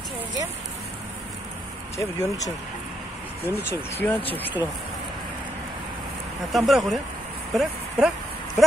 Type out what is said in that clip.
Çevireceğim. Çevir, yönünü çevir. Yönünü çevir. Şu yana çevir, şu tarafa. Ha, tam bırak oraya. Bırak, bırak. Bırak.